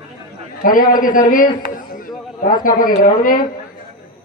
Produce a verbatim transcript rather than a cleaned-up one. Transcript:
हरियाणा की सर्विस राजकापा के ग्राउंड में।